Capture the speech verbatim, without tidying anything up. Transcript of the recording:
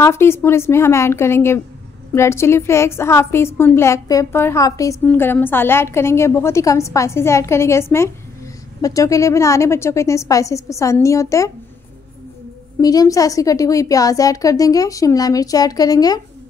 Half tea spoon इसमें हम add करेंगे red chilli flakes, half teaspoon black pepper, half teaspoon गरम मसाला add करेंगे। बहुत ही कम स्पाइसेस ऐड करेंगे इसमें, बच्चों के लिए बना रहे हैं, बच्चों को इतने स्पाइसेस पसंद नहीं होते। मीडियम साइज़ की कटी हुई प्याज ऐड कर देंगे, शिमला मिर्च ऐड करेंगे।